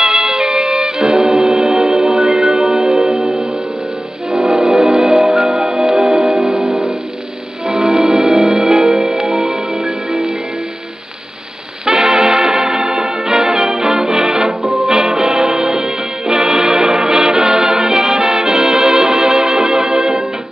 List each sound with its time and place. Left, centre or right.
0.0 s music: centre
11.8 s music: right
14.6 s music: centre
14.9 s music: right